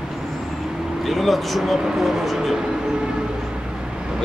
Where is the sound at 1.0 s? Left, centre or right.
Centre.